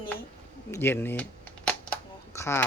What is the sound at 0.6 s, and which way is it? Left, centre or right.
Speech, centre.